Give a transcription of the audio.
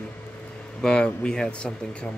But we had something come